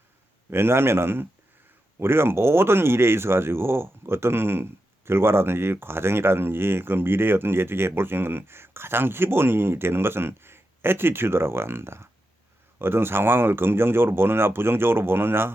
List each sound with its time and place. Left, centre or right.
0.5 s speech: right